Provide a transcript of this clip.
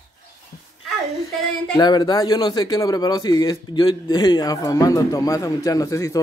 La verdad, yo no sé quién lo preparó. Si es, yo afamando a Tomasa, muchacha, no sé si solo.